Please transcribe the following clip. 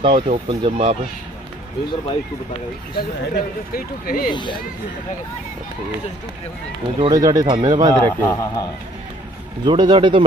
बताओ थे ओपन जब आप। भाई तू बता। जोड़े जाड़े थामे ने बांध रखे। जोड़े जाड़े तो।